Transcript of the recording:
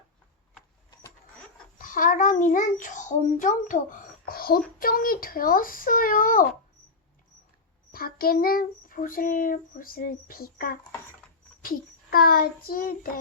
다람이는 점점 더 걱정이 되었어요. 밖에는 보슬보슬 비까지.